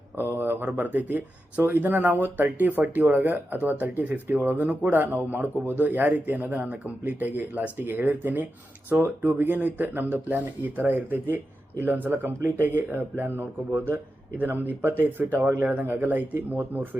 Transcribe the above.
ಹೊರ ಬರ್ತೈತಿ. ಸೊ ಇದನ್ನು ನಾವು 30-40 ಒಳಗೆ ಅಥವಾ 30-50 ಒಳಗೂ ಕೂಡ ನಾವು ಮಾಡ್ಕೋಬೋದು. ಯಾವ ರೀತಿ ಅನ್ನೋದು ನಾನು ಕಂಪ್ಲೀಟಾಗಿ ಲಾಸ್ಟಿಗೆ ಹೇಳಿರ್ತೀನಿ. So to begin with, ನಮ್ಮದು ಪ್ಲ್ಯಾನ್ ಈ ಥರ ಇರ್ತೈತಿ. ಇಲ್ಲೊಂದ್ಸಲ ಕಂಪ್ಲೀಟಾಗಿ ಪ್ಲ್ಯಾನ್ ನೋಡ್ಕೋಬೋದು. ಇದು ನಮ್ದು 25 ಫೀಟ್ ಅವಾಗಲೇ ಹೇಳ್ದಂಗೆ ಅಗಲ ಐತಿ, 33 ಫೀಟ್.